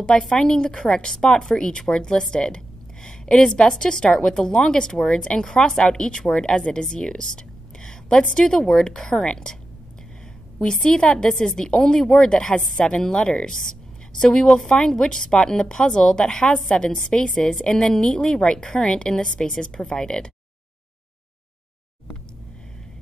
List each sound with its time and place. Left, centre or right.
0.3 s a woman's voice: centre
8.2 s a woman's voice: left
8.5 s a woman's voice: centre
10.6 s a woman's voice: centre